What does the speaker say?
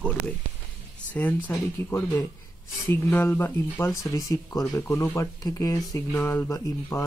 করবে। সেন্সারি কি করবে? সিগন্যাল বা ইম্পালস রিসিভ করবে, কোনো পার্ট থেকে সিগন্যাল বা ইম্পালস।